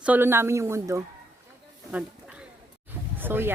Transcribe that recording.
Solo namin yung mundo. So, yeah.